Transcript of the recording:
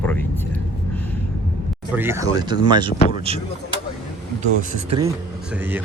Провінція. Приїхали тут майже поруч до сестри. Це є.